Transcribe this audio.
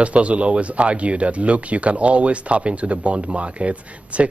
Investors will always argue that, look, you can always tap into the bond market, take